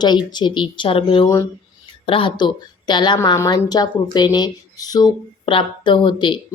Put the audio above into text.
इच्छेत इच्छा मिळवून राहतो त्याला मामांच्या कृपेने सुख प्राप्त होते.